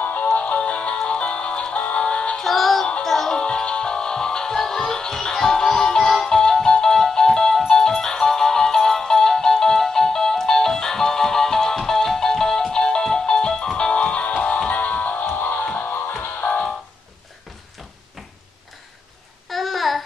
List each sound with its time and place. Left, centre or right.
0.0 s music: left
0.6 s music: left
2.3 s music: centre
3.3 s music: left
15.2 s music: left
16.4 s music: left
19.5 s babbling: centre